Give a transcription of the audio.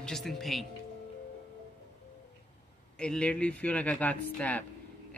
I'm just in pain. I literally feel like I got stabbed.